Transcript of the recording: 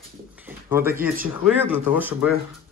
Вот такие чехлы для того, чтобы